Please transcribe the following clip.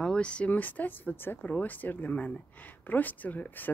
А ось мистецтво — це простір для мене. Простір.